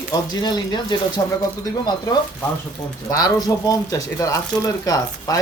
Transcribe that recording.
Original Indian, যেটা হচ্ছে আমরা কত দিব মাত্র 1250। 1250। এটার আঁচলের কাজ,